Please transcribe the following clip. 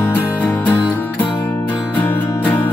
(no speech)